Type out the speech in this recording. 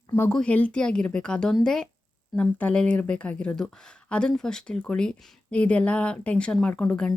ಮಗು ಹೆಲ್ತಿಯಾಗಿರಬೇಕು, ಅದೊಂದೇ ನಮ್ಮ ತಲೇಲಿರಬೇಕಾಗಿರೋದು. ಅದನ್ನು ಫಸ್ಟ್ ತಿಳ್ಕೊಳ್ಳಿ. ಇದೆಲ್ಲ ಟೆನ್ಷನ್ ಮಾಡಿಕೊಂಡು ಗಂಟು.